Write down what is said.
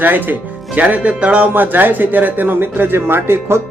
જાય છે. જ્યારે તે તળાવમાં જાય છે ત્યારે તેનો મિત્ર જે માટી ખોદતો